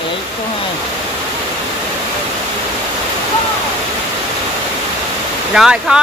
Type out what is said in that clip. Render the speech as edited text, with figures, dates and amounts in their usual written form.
Số 2. Rồi kho.